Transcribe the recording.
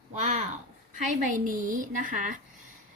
ว้าว ไพ่ใบนี้นะคะ